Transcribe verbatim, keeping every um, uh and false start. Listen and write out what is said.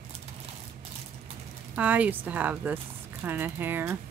I used to have this kind of hair.